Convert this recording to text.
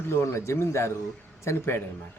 ఊర్లో ఉన్న జమీందారు చనిపోయాడనమాట.